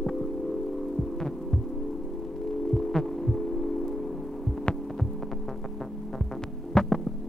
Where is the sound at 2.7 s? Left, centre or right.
Centre.